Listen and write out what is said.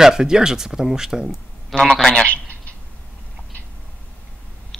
Держится, потому что... Ну, конечно.